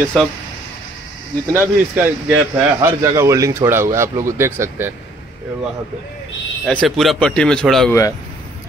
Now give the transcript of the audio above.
ये सब जितना भी इसका गैप है हर जगह वेल्डिंग छोड़ा हुआ है, आप लोग देख सकते हैं। वहाँ पे ऐसे पूरा पट्टी में छोड़ा हुआ है।